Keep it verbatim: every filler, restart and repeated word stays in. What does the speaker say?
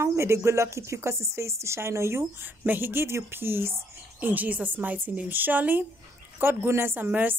May the good Lord keep you, cause his face to shine on you. May he give you peace in Jesus' mighty name. Surely, God goodness and mercy.